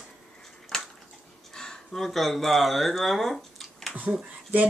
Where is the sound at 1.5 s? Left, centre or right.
Centre.